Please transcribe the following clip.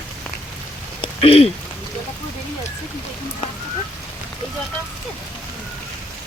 জলটা পুরো বেরিয়ে যাচ্ছে, কিন্তু এখানে রাস্তাতে এই জলটা আসছে।